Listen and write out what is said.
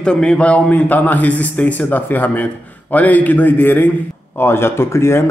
Também vai aumentar na resistência da ferramenta. Olha aí que doideira, hein? Ó, já tô criando.